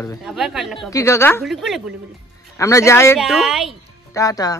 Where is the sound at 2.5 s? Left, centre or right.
Centre.